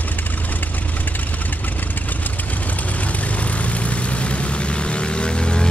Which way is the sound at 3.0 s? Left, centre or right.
Left.